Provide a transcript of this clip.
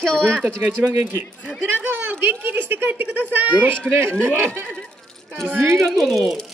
今日は自分たちが一番元気。桜川を元気にして帰ってください。よろしくね。うわ、ディズニーランドの。